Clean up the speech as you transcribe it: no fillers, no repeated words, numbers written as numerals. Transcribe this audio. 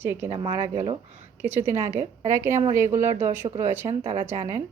যে কিনা মারা গেল কিছুদিন আগে। যারা কিনা আমার রেগুলার দর্শক রয়েছেন তারা জানেন।